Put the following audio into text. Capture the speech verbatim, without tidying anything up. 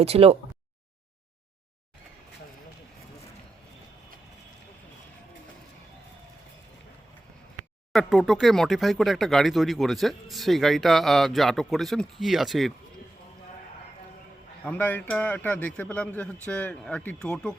হয়েছিল। একটা টোটোকে মডিফাই করে একটা গাড়ি তৈরি করেছে, সেই গাড়িটা আহ, যে আটক করেছেন, কি আছে? আমরা এটা একটা দেখতে পেলাম যে হচ্ছে একটি টোটো।